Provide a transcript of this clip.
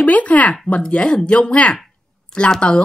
Biết ha, mình dễ hình dung ha, là từ.